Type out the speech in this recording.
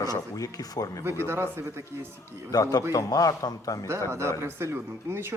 У якій формі Ви були підараси, ви такі сякі. Ви голуби. Да, тобто матом там і так Да, далі. Привселюдно. Нічого.